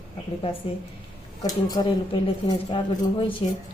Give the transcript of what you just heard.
આપણી પાસે કટિંગ કરેલું પહેલેથી જ કાગળનું હોય છે.